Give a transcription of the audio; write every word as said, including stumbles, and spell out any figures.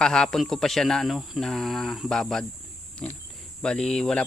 Kahapon ko pa siya na ano na babad. Yan. Bali wala.